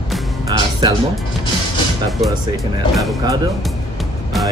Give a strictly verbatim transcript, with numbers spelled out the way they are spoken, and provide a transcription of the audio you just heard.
Salmon, তারপর আছে এখানে অ্যাভোকাডো।